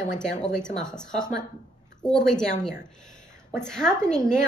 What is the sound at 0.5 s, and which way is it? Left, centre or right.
A woman's voice, centre.